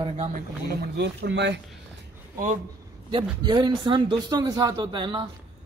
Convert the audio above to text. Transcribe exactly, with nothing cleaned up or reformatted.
बारगाह में कबूल मंजूर फरमाए। और जब यार इंसान दोस्तों के साथ होता है ना।